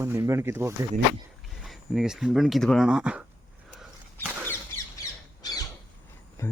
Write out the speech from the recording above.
ಒಂದು ನಿಂಬೆಹಣ್ಣು ಕಿತ್ಕೊ ಹೋಗ್ತಾ ಇದ್ದೀನಿ. ನನಗೆ ನಿಂಬೆಹಣ್ಣು ಕಿತ್ಕೊಳ್ಳೋಣ.